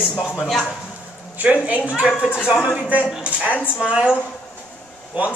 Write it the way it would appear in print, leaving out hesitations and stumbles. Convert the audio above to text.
Das machen wir noch. Ja. Schön eng die Köpfe zusammen bitte. And smile. One.